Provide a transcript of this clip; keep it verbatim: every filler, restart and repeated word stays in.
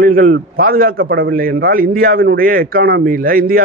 தொழில்கள் பாதுகாக்கப்படவில்லை என்றால் இந்தியாவினுடைய எக்கானமியில் இந்தியா.